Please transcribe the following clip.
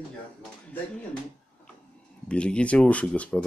Да не, ну. Берегите уши, господа.